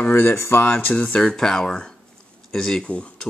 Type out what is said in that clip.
That 5 to the third power is equal to